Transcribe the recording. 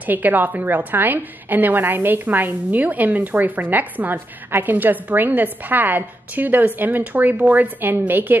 Take it off in real time. And then when I make my new inventory for next month, I can just bring this pad to those inventory boards and make it